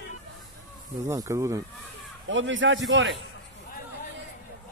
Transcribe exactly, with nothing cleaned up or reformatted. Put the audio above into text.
Da znam kad budem. Odmah izađi gore.